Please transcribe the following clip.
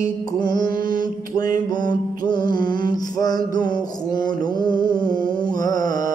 طبتم فادخلوها.